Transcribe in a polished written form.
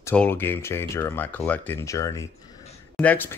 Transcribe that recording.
Total game changer in my collecting journey. Next